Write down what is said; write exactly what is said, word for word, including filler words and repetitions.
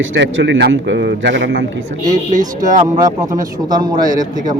Actually নাম আহ, জায়গাটার নাম কি স্যার? এই প্লেসটা আমরা প্রথমে সুতারমুড়া এরিয়ার থেকে।